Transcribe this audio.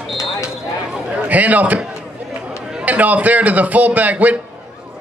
Handoff there to the fullback, Whit.